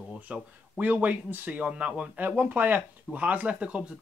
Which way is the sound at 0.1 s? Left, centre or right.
Right.